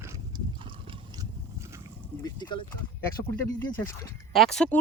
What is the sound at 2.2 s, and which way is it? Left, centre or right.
A man's voice, centre.